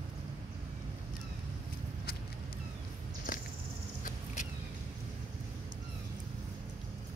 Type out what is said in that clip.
(no speech)